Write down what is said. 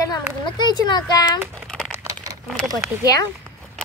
നമുക്കിതൊന്ന് കഴിച്ച് നോക്കാം. നമുക്ക് പൊട്ടിക്കാം.